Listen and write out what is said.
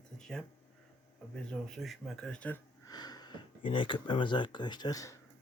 Atacağım. Haberiniz olsun şimdi arkadaşlar. Yine köpeğimiz arkadaşlar.